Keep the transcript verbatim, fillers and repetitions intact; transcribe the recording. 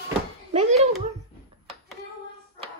Maybe it'll work.